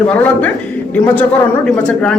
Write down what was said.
ভালো লাগবে। ডিম বাচ্চা করানো, ডিম বাচ্চা।